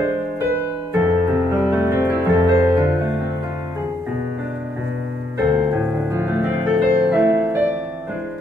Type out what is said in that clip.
(no speech)